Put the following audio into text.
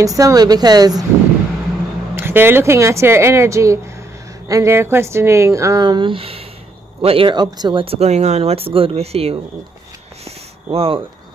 In some way, because they're looking at your energy and they're questioning what you're up to, what's going on, what's good with you. Wow.